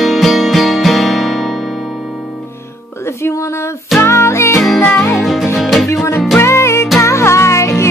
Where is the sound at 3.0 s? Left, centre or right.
Left.